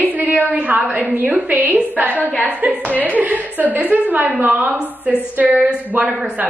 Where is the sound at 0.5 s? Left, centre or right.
Right.